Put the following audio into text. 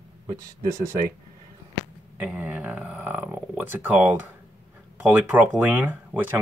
Which this is a, what's it called? Polypropylene, which I'm